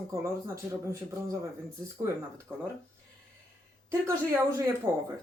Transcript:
Kolor, znaczy robią się brązowe, więc zyskują nawet kolor. Tylko że ja użyję połowy.